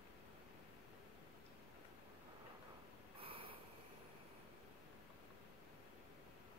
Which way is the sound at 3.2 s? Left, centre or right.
Centre.